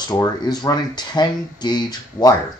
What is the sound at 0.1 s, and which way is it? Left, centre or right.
Speech, centre.